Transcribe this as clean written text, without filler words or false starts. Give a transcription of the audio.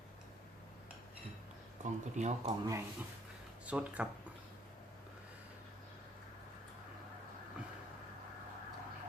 กล่องข้าวเหนียวกล่องใหญ่ สดครับ